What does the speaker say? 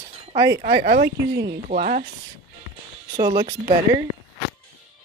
I like using glass so it looks better.